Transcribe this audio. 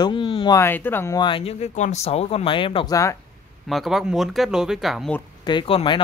Ngoài, tức là ngoài những cái con 6 con máy em đọc ra ấy, mà các bác muốn kết nối với cả một cái con máy nào.